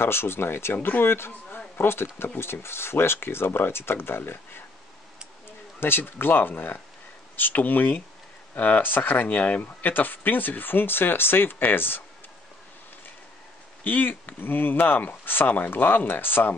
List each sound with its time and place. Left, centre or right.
0.0 s speech: left
5.8 s speech: left
13.8 s speech: left